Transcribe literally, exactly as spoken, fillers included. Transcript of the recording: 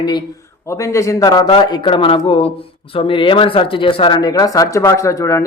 Open చేసిన తర్వాత ఇక్కడ మనకు సో మీరు ఏమని సెర్చ్ చేస్తారండి, ఇక్కడ సెర్చ్ బాక్స్లో చూడండి.